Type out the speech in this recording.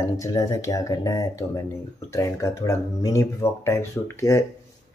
नहीं चल रहा था क्या करना है, तो मैंने उत्तरायण का थोड़ा mini vlog type shoot किया।